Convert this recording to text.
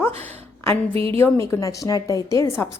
And video మీకు నచ్చినట్టయితే subscribe.